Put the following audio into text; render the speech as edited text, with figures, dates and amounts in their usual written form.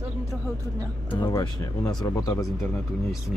To mi trochę utrudnia. No właśnie, u nas robota bez internetu nie istnieje.